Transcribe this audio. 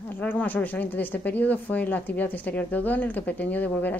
El rasgo más sobresaliente de este período fue la actividad exterior de O'Donnell, que pretendió devolver a